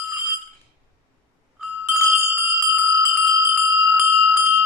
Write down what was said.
(no speech)